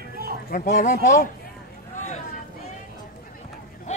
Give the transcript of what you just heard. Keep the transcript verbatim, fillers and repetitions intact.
Run, Paul, run, Paul.